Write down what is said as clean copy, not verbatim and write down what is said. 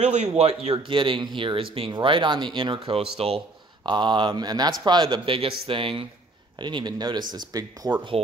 Really what you're getting here is being right on the intercoastal, and that's probably the biggest thing. I didn't even notice this big porthole.